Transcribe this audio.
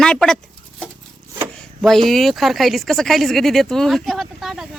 नाही पडत बाई. खार खायलीस, कसं खायलीस ग दिदे तू? ते होतं ताटात.